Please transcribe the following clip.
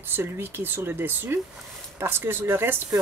Celui qui est sur le dessus, parce que le reste peut